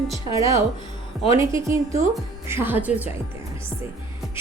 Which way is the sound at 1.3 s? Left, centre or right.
Centre.